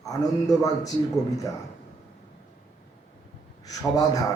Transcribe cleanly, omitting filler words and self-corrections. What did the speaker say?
আনন্দ বাগচীর কবিতা সবাধার।